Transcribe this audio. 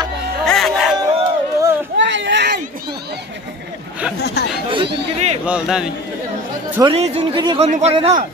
ल दामी। छोरी जुनकिरी गर्नु परेन।